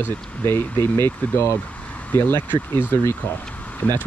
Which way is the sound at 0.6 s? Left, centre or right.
Left.